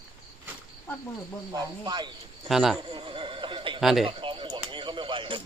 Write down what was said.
วัดมือเบิ่งหวานนี่ ຫັ້ນນະ ຫັ້ນເດ.